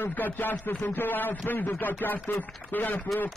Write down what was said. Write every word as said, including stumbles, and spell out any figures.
Has got justice, until Alice Springs has got justice, we're going to